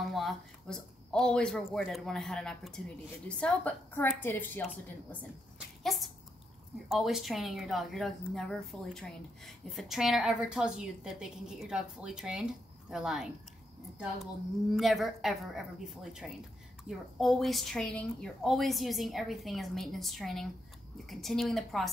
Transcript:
Malinois was always rewarded when I had an opportunity to do so, but corrected if she also didn't listen. Yes, you're always training your dog. Your dog's never fully trained. If a trainer ever tells you that they can get your dog fully trained, they're lying. The dog will never, ever, ever be fully trained. You're always training. You're always using everything as maintenance training. You're continuing the process.